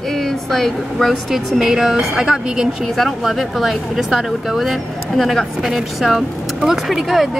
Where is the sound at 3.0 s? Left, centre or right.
Centre.